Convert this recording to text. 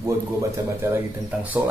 Buat gue baca-baca lagi tentang Soul.